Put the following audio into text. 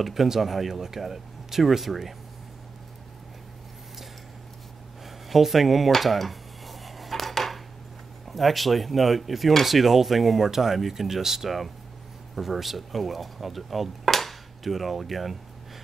It depends on how you look at it. 2 or 3. Whole thing one more time. Actually, no, if you want to see the whole thing one more time, you can just reverse it. Oh well, I'll do it all again.